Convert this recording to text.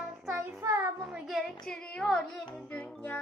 Tayfa bunu gerektiriyor yeni dünya.